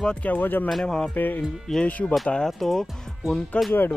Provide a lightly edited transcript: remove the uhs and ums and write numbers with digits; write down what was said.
बाद क्या हुआ, जब मैंने वहाँ पे ये इशू बताया तो उनका जो